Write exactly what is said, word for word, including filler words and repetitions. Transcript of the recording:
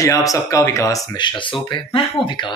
आप सबका विकास मिश्रा शो पे। मैं हूं विकास।